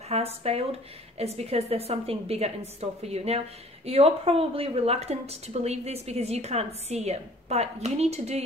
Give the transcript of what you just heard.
has failed is because there's something bigger in store for you. Now, you're probably reluctant to believe this because you can't see it, but you need to do